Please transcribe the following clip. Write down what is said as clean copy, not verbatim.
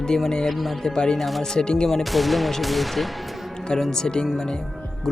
দিয়ে মানে অ্যাড মারতে পারি না, আমার সেটিংয়ে মানে প্রবলেম এসে গিয়েছে, কারণ সেটিং মানে।